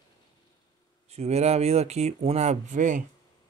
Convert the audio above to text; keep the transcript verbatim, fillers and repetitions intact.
Si hubiera habido aquí una B.